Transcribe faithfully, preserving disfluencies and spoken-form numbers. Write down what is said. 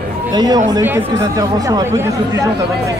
D'ailleurs, on a eu quelques interventions un peu désobligeantes à votre